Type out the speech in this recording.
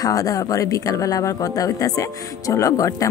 খাওয়া দাওয়ার পরে বিকালবেলা আবার কথা হইতাছে। চলো ঘরটা।